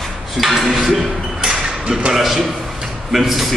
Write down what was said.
Se définir, ne pas lâcher, même si c'est